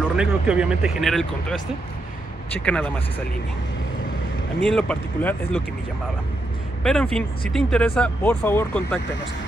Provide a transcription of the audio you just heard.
Negro que obviamente genera el contraste. Checa nada más esa línea. A mí en lo particular es lo que me llamaba. Pero en fin, si te interesa, por favor contáctanos.